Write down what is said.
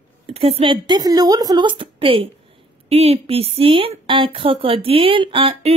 كنسمع D في الأول وفي الوسط P. Une piscine, un crocodile,